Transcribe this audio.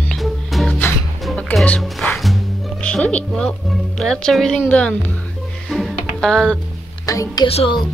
Okay, so sweet. Well, that's everything done. I guess I'll